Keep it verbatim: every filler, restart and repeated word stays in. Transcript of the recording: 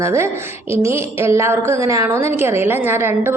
ഇനി എല്ലാവർക്കും എങ്ങനെയാണോ എന്ന് എനിക്കറിയില്ല. ഞാൻ രണ്ട്.